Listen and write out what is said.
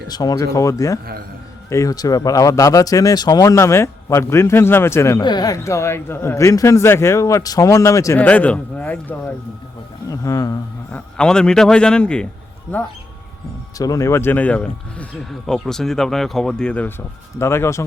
সমরকে খবর দিয়ে। এই হচ্ছে ব্যাপার। আবার দাদা চেনে সমর নামে, but green friends নামে চেনে না। একদম একদম। গ্রিন ফ্রেন্ডস দেখে, বাট সমর নামে চেনে, তাই তো? একদম একদম। হ্যাঁ, আমাদের মিঠা ভাই জানেন কি? না। চলুন এবার জেনে যাবেন। ও প্রসেনজিৎ আপনাকে খবর দিয়ে দেবে সব। দাদাকে অসংখ্য।